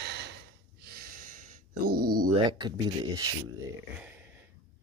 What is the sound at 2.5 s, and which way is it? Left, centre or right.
Speech, centre.